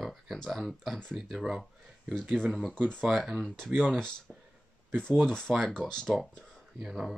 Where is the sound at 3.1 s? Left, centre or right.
Centre.